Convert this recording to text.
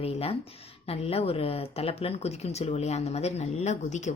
தேவையில்லை. நல்லா ஒரு தலைப்புலன்னு கொதிக்கும்னு சொல்லுவோம் இல்லையா, அந்த மாதிரி நல்லா கொதிக்க.